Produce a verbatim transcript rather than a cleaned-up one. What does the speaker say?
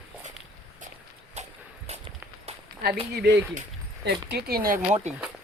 આ બીજી બે કી, એક ટીટી ને એક મોટી.